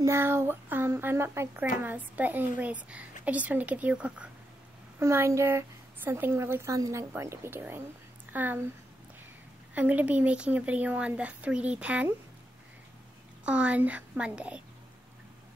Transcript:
Now, I'm at my grandma's, but anyways, I just want to give you a quick reminder, something really fun that I'm going to be doing. I'm going to be making a video on the 3D pen on Monday.